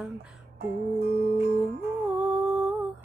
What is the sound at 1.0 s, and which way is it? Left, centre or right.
Music, right.